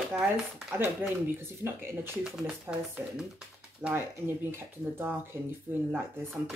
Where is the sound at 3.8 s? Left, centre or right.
Centre.